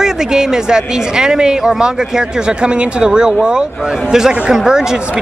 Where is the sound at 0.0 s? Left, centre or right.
Centre.